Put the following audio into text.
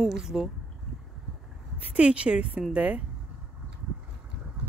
Havuzlu. Site içerisinde.